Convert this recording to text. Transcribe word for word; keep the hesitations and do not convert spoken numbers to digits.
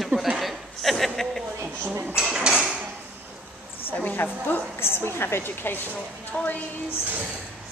Of what I do. So we have books, we have educational toys.